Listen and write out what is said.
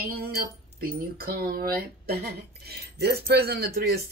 Hang up and you come right back. This person, the Three of